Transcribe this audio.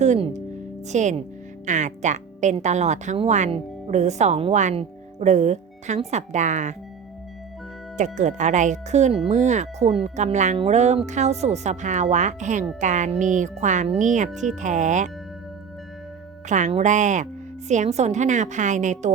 ขึ้น เช่น อาจจะเป็นตลอดทั้งวัน หรือ2วัน หรือทั้งสัปดาห์ จะเกิดอะไรขึ้นเมื่อคุณกำลังเริ่มเข้าสู่สภาวะแห่งการมีความเงียบที่แท้ ครั้งแรก เสียงสนทนาภายในตัว